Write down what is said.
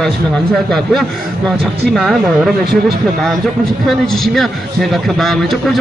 주시면 감사할 것 같고요. 뭐 작지만 뭐 여러분들 주고 싶은 마음 조금씩 표현해 주시면 제가 그 마음을 조금.